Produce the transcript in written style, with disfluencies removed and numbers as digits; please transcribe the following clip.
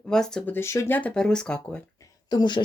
У вас це буде щодня тепер вискакувати. Тому що